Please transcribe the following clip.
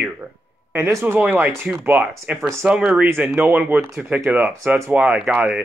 And this was only like $2, and for some weird reason, no one would to pick it up, so that's why I got it.